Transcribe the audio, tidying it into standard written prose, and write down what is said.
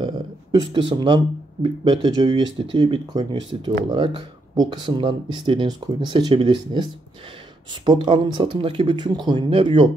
Üst kısımdan BTC USDT, Bitcoin USDT olarak bu kısımdan istediğiniz coin'i seçebilirsiniz. Spot alım satımdaki bütün coin'ler yok.